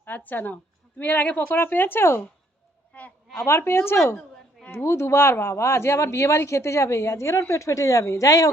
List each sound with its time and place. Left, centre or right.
0.0 s a woman's voice: left
1.5 s speech: left
2.9 s a sound: left
3.3 s speech: left